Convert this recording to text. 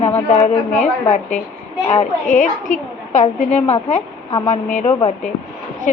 আমার দেওরের মেয়ের বার্থডে, আর এর ঠিক 5 দিনের মাথায় আমার মেয়েরও বার্থডে।